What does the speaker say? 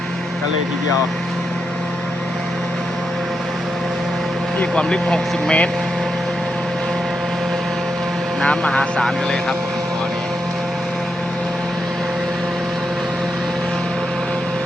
กันเลยทีเดียว ที่ความลึก 60 เมตร น้ำมหาศาลกันเลยครับผมบ่อนี้